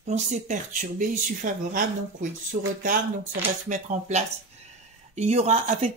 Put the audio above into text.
Pensée perturbée, issue favorable, donc oui, sous retard, donc ça va se mettre en place. Il y aura, avec